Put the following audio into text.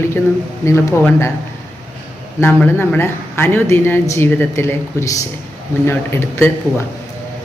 നിങ്ങൾ പോവണ്ട. നമ്മൾ നമ്മുടെ അനുദിന ജീവിതത്തിലെ കുരിശ് മുന്നോട്ട് എടുത്ത് പോവാം.